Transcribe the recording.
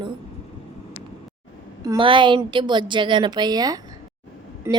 మా ఇంటి బొజ్జ గణపయ్య.